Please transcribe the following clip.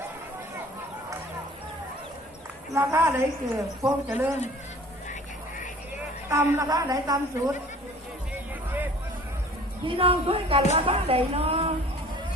ราคาไหนเกิดพวกเจริญ ต่ำราคาไหนต่ำสุด พี่น้องช่วยกันราคาไหนเนาะ